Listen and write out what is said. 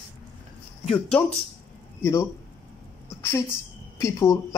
You don't, treat people.